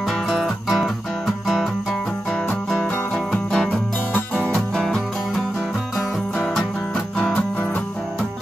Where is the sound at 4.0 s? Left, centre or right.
Left.